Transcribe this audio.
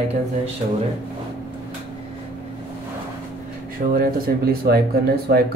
Icons हैं show हो रहे हैं, तो सिंपली स्वाइप करना है। स्वाइप।